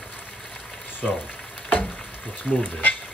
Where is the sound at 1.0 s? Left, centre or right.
Centre.